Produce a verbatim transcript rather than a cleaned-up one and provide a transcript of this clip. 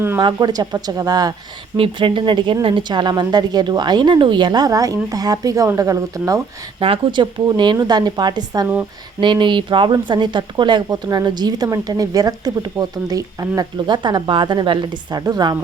మాకు కూడా చెప్పొచ్చు కదా, మీ ఫ్రెండ్ని అడిగాను, నన్ను చాలామంది అడిగారు, అయినా నువ్వు ఎలా రా ఇంత హ్యాపీగా ఉండగలుగుతున్నావు, నాకు చెప్పు, నేను దాన్ని పాటిస్తాను, నేను ఈ ప్రాబ్లమ్స్ అన్నీ తట్టుకోలేకపోతున్నాను, జీవితం అంటేనే విరక్తి పుట్టిపోతుంది అన్నట్లుగా తన బాధను వెల్లడిస్తాడు రాము.